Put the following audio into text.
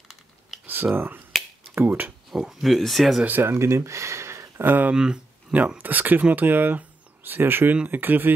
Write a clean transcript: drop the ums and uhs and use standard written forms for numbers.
So, gut. Oh, sehr, sehr, sehr angenehm. Ja, das Griffmaterial, sehr schön, griffig.